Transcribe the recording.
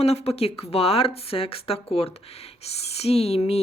Навпаки, кварт, секст, акорд. Сі, мі.